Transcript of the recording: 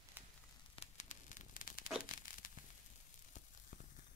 (no speech)